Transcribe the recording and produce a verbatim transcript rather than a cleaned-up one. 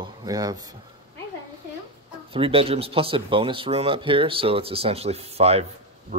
We have three bedrooms plus a bonus room up here, so it's essentially five.